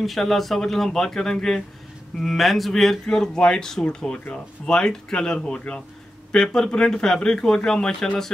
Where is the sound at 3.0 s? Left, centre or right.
Centre.